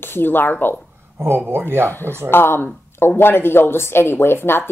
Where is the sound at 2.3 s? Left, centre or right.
Left.